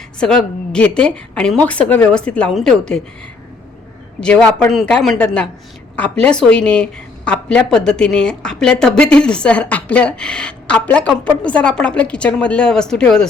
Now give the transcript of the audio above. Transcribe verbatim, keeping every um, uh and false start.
सगळं घेते आणि मग सगळं व्यवस्थित लावून ठेवते. जेव्हा आपण काय म्हणतात ना, आपल्या सोयीने, आपल्या पद्धतीने, आपल्या तब्येतीनुसार, आपल्या आपल्या कम्फर्टनुसार आपण आपल्या किचनमधल्या वस्तू ठेवत असतो.